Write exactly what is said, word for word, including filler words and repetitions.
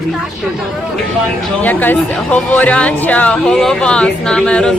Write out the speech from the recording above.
Якась говоряча голова з нами.